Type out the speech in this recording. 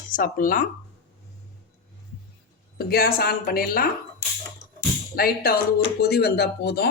சாப்பிட்லாம். இப்போ case on பண்ணிடலாம். லைட்டாக வந்து ஒரு கொதி வந்தால் போதும்.